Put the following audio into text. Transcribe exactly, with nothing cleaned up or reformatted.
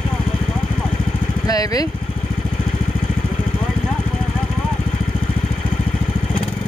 Maybe.